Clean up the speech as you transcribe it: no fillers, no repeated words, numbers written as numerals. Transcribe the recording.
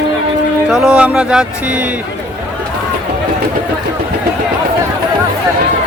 চলো আমরা যাচ্ছি।